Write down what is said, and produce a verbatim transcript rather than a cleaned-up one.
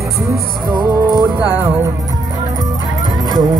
To slow down. Don't.